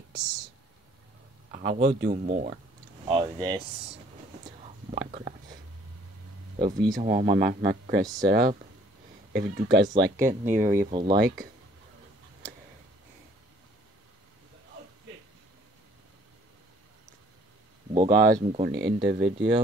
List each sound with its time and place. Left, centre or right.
1.5 s speech: centre
7.0 s speech: centre
7.3 s speech: right; by 11.1 s centre
11.1 s speech: right
17.9 s speech: centre; by 19.5 s right